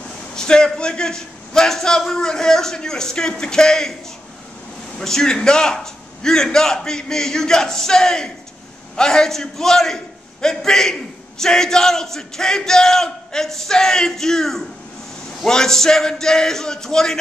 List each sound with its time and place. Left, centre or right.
0.4 s a sound: centre
0.7 s a man's voice: centre
5.0 s a man's voice: centre